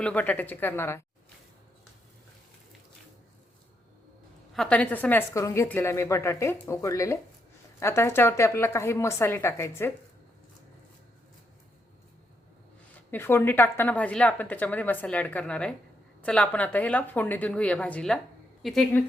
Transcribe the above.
बटाट्याचे करणार आहे. हाताने तसं मॅश करून घेतलेला आहे मी बटाटे उकडलेले. आता ह्याच्यावरती आपल्याला काही मसाले टाकायचे. मी फोडणी टाकताना भाजीला आपण त्याच्यामध्ये मसाले ॲड करणार आहे. चला आपण आता ह्याला फोडणी देऊन घेऊया भाजीला. इथे एक मी